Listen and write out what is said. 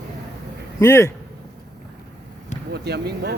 นี่ โบเตรียมวิ่งโบ